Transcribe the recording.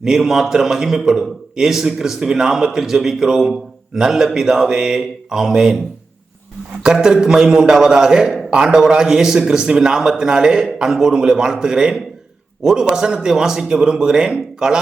நீர் மாத்திரம் மகிமைப்படும். இயேசு கிறிஸ்துவின் நாமத்தில் ஜெபிக்கிறோம் நல்ல பிதாவே, ஆமேன். கர்த்தருக்கு மகிமை உண்டாவதாக. ஆண்டவராக இயேசு கிறிஸ்துவின் நாமத்தினாலே அன்போடு உங்களை வாழ்த்துகிறேன். ஒரு வசனத்தை வாசிக்க விரும்புகிறேன்.